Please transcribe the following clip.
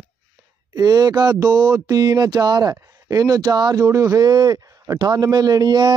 1 2 3 4, इन चार जोड़ियों से 98 लेनी है।